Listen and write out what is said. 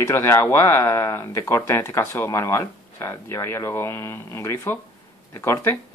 Litros de agua de corte, en este caso manual, o sea, llevaría luego un grifo de corte.